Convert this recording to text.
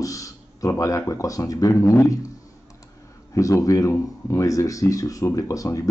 Trabalhar com a equação de Bernoulli, resolver um exercício sobre a equação de